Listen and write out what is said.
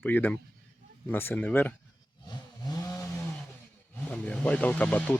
Поїдемо на Синевир. Там є гойдалка, батут.